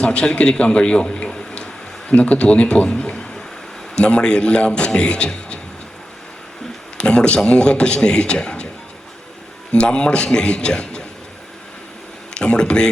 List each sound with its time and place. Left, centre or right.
0.0 s a man's voice: left
6.9 s a man's voice: centre
9.7 s a man's voice: centre
12.3 s speech: centre